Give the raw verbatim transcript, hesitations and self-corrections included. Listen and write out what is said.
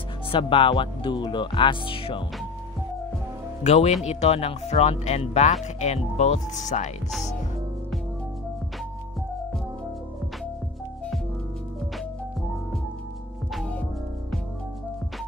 sa bawat dulo as shown. Gawin ito ng front and back and both sides.